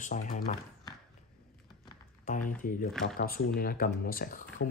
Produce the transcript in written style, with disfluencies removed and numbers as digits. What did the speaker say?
Xoay hai mặt. Tay thì được bọc cao su nên là cầm nó sẽ không.